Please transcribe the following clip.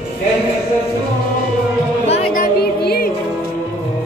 Bye, David.